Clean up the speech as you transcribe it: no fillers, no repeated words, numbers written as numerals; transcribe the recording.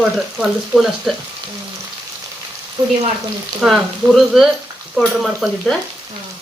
Powder ಒಂದು spoon ಅಷ್ಟು. ಪುಡಿ ಮಾಡ್ಕೊಂಡು. ಹಾಂ, ಹುರಿದು ಪೌಡ್ರ್ ಮಾಡ್ಕೊಂಡಿದ್ದೆ.